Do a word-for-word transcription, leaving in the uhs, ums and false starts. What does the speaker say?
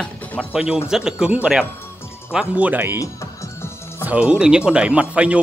Mặt phay nhôm rất là cứng và đẹp. Các bác mua đẩy sở hữu được những con đẩy mặt phay nhôm.